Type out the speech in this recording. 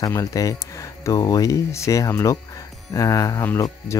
मिलता है। तो वही से हम लोग जो।